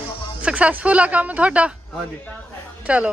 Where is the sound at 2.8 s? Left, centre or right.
Centre.